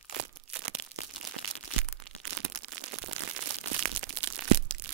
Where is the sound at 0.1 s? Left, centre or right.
Right.